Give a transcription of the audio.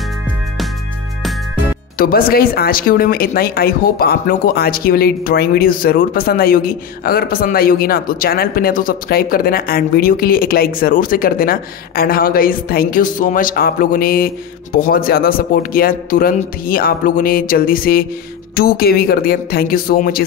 तो बस गाइज आज की वीडियो में इतना ही। I hope आप लोगों को आज की वाली ड्राइंग वीडियो ज़रूर पसंद आई होगी। अगर पसंद आई होगी ना तो चैनल पर नहीं तो सब्सक्राइब कर देना एंड वीडियो के लिए एक लाइक ज़रूर से कर देना। एंड हाँ guys, thank you so much, आप लोगों ने बहुत ज़्यादा सपोर्ट किया, तुरंत ही आप लोगों ने जल्दी से 2K भी कर दिया। Thank you so much.